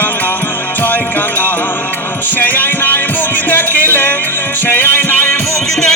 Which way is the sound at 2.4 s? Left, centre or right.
Left.